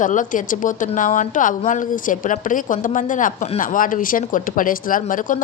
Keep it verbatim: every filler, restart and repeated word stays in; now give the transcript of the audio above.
త్వరలో తీర్చబోతున్నాము అంటూ అభిమానులకు చెప్పినప్పటికీ కొంతమందిని వాటి విషయాన్ని కొట్టిపడేస్తున్నారు. మరికొంత.